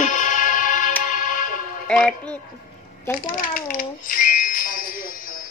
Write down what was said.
Epic. Thank you, Mommy.